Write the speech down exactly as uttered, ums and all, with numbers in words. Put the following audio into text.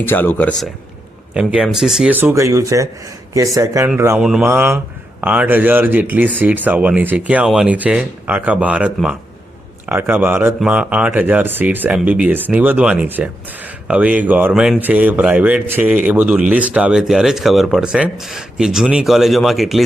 ચાલુ કરશે. એમ કે એમસીસીએ શું કહ્યું છે કે સેકન્ડ રાઉન્ડમાં આઠ હજાર જેટલી સીટ્સ આવવાની છે. ક્યાં આવવાની છે? આખા ભારતમાં. આખા ભારતમાં આઠ હજાર સીટ્સ એમબીબીએસની વધવાની છે. હવે એ ગવર્મેન્ટ છે, પ્રાઇવેટ છે, એ બધું લિસ્ટ આવે ત્યારે જ ખબર પડશે કે જૂની કોલેજોમાં કેટલી.